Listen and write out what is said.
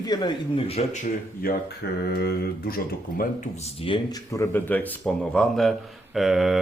Wiele innych rzeczy, jak dużo dokumentów, zdjęć, które będą eksponowane.